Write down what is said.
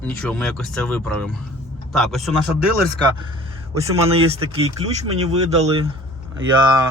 Нічого, ми якось це виправимо. Так, ось у наша дилерська. Ось у мене є такий ключ, мені видали. Я.